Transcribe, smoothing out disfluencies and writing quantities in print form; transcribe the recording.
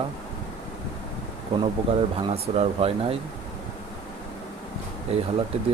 কোনো প্রকারের ভাঙাচোরার ভয় নাই। এই হলারটি দিয়ে।